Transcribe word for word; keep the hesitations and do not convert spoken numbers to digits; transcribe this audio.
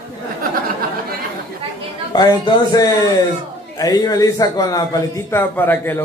Entonces, ahí Melissa con la paletita para que lo